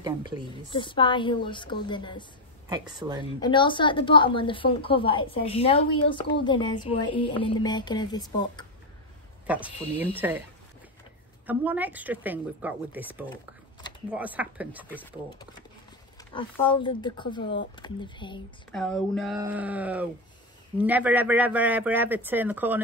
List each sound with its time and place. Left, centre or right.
0.0 s a woman's voice: centre
0.5 s a woman's voice: centre
2.7 s a man's voice: centre
3.2 s a woman's voice: centre
9.5 s a man's voice: centre
11.4 s a man's voice: centre
16.3 s a woman's voice: centre
17.4 s speech: left
17.7 s a woman's voice: centre
18.7 s a man's voice: centre